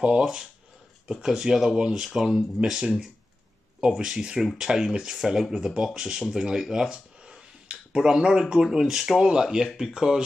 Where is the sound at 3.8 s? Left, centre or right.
Centre.